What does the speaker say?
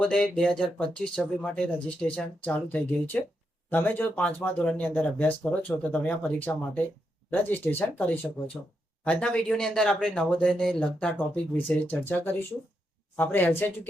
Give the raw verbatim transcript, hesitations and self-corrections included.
નવોદય બે હજાર પચીસ છવ્વીસ માટે રજીસ્ટ્રેશન ચાલુ થઈ ગયું છે. તમે જો પાંચમા ધોરણની અંદર અભ્યાસ કરો છો તો તમે આ પરીક્ષા માટે રજીસ્ટ્રેશન કરી શકો છો. આજના વિડીયોની અંદર આપણે નવોદયને લગતા ટોપિક વિશે ચર્ચા કરીશું. આપણે હેલ્થ.